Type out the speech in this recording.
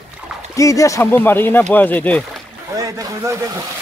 Ki etia shampoo mari kena bohi ase etu?